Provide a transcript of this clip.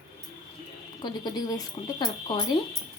కొద్ది కొద్దిగా వేసుకుంటూ కలుపుకోవాలి.